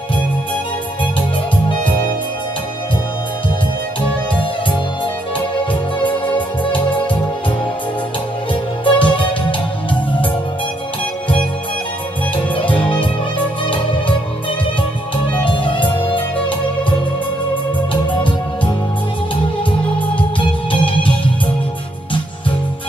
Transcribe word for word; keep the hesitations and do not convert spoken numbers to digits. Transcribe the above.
(no speech)